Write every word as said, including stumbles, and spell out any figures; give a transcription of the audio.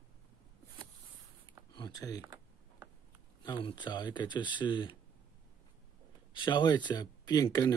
哦，这里，那我们找一个就是消费者变更的。